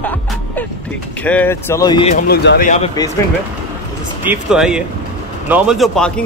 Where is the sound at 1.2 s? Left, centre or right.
Centre.